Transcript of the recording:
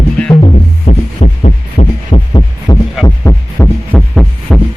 แม่ ครับ